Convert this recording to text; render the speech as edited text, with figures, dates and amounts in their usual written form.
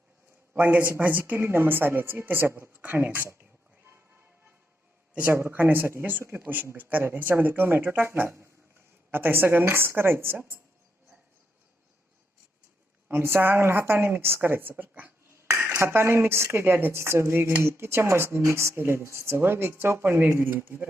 वांग्याची भाजी केली ना मसाल्याची, त्याच्याबरोबर खाण्यासाठी. हो काय, त्याच्याबरोबर खाण्यासाठी हे सुकी कोशिंबीर करायला. ह्याच्यामध्ये टोमॅटो टाकणार नाही. आता हे सगळं मिक्स करायचं आणि चांगलं हाताने मिक्स करायचं बरं का. हाताने मिक्स केल्याची चव वेगळी येते, चम्मचने मिक्स केलेल्याची चव पण वेगळी येते बरं.